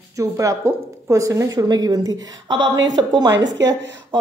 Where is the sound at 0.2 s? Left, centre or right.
Right.